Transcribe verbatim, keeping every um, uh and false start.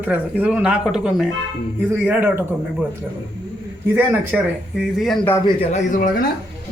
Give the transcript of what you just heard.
ಅದು ಇದು ನಾಲ್ಕು ಆಟಕ್ಕೊಮ್ಮೆ, ಇದು ಎರಡು ಆಟಕ್ಕೊಮ್ಮೆ ಬೀಳುತ್ತೆ ಅದು. ಇದೇ ನಕ್ಷೆ ರೀ. ಇದು ಏನು ಡಾಬಿ ಐತಿಯಲ್ಲ, ಇದ್ರೊಳಗನ.